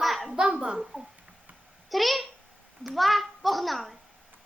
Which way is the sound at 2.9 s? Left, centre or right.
Centre.